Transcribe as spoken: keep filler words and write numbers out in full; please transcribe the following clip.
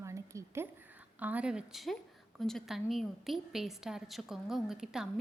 வணக்கிட்டு ஆற வச்சு கொஞ்சம் தண்ணி ஊற்றி பேஸ்ட்டாக அரைச்சிக்கோங்க. உங்கள்கிட்ட அம்மி.